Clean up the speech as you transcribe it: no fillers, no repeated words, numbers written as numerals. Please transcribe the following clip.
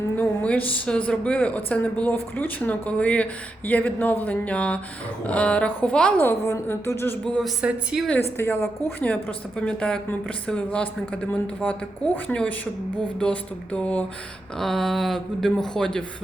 Ну, ми ж зробили, оце не було включено, коли є відновлення рахувало. Тут же ж було все ціле, стояла кухня. Я просто пам'ятаю, як ми просили власника демонтувати кухню, щоб був доступ до димоходів.